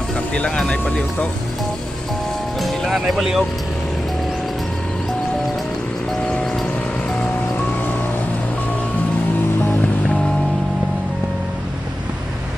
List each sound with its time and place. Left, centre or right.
0.3 s speech: centre
2.6 s speech: centre
6.2 s vehicle: centre